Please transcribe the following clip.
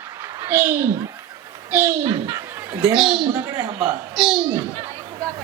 दे ना, कुणाकडे आहे हंबा?